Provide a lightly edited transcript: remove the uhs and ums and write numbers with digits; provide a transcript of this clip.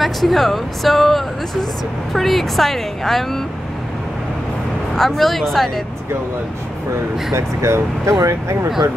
Mexico, so this is pretty exciting. I'm really excited. To go lunch for Mexico. Don't worry, I can record.